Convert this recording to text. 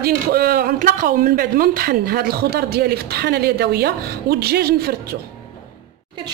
غادي غنتلاقاو من بعد ما نطحن هاد الخضر ديالي في الطحانه اليدوية والدجاج نفرتو.